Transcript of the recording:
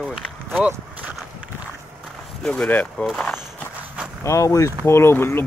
Oh, look at that, folks. Always pull over and look.